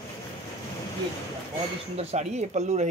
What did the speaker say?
ये देखिए आप, बहुत ही सुंदर साड़ी है, ये पल्लू रहेगा।